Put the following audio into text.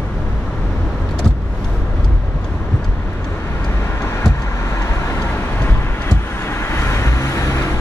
(no speech)